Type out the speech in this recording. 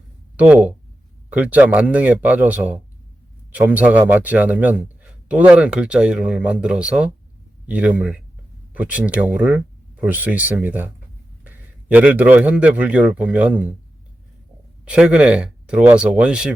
또 글자 만능에 빠져서 점사가 맞지 않으면 또 다른 글자 이름을 만들어서 이름을 붙인 경우를 볼 수 있습니다. 예를 들어 현대 불교를 보면 최근에 들어와서 원시